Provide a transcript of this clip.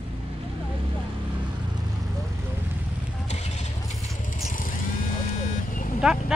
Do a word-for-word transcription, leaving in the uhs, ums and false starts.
Da, da.